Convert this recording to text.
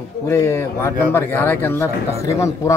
पूरे ward number 11 के अंदर तकरीबन पूरा।